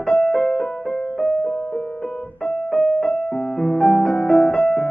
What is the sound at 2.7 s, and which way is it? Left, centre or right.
Music, centre.